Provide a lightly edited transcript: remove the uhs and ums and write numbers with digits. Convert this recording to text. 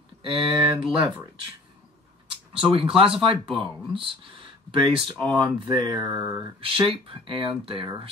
and leverage. So we can classify bones based on their shape and their